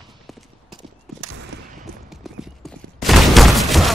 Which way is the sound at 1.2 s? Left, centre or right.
Right.